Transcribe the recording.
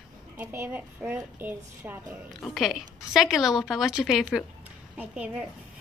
My favorite fruit is strawberries. Okay. Second little Wolfpack, what's your favorite fruit? My favorite